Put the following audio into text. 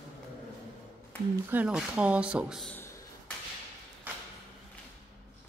嗯，可以攞個 torso。